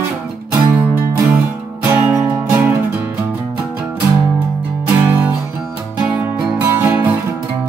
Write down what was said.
(no speech)